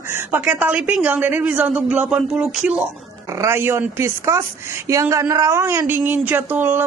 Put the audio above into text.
Pakai tali pinggang dan ini bisa untuk 80 kilo. Rayon viscose yang nggak nerawang, yang dingin jatuh.